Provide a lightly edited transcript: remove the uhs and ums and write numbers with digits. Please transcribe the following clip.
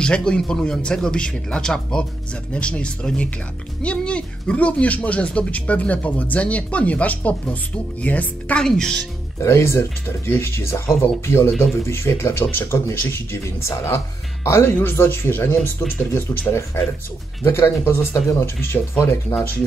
Dużego, imponującego wyświetlacza po zewnętrznej stronie klapki. Niemniej również może zdobyć pewne powodzenie, ponieważ po prostu jest tańszy. Razr 40 zachował POLEDowy wyświetlacz o przekątnej 6,9 cala, ale już z odświeżeniem 144 Hz. W ekranie pozostawiono oczywiście otworek na